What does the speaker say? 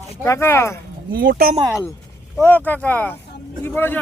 কাকা মোটা মাল। ও কাকা, কি বলেছে?